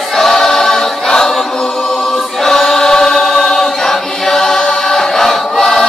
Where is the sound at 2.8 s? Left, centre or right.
Centre.